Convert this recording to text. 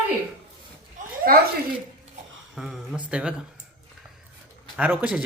मस्त आहे बघा. आरो कशाची?